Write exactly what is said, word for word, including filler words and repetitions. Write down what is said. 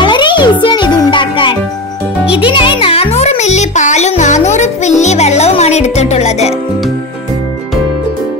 വളരെ ഈസിയാണ് ഇത് ഉണ്ടാക്കാൻ. ഇതിനായി നാനൂറ് മില്ലി പാലും നാനൂറ് മില്ലി വെള്ളവുമാണ് എടുത്തിട്ടുള്ളത്.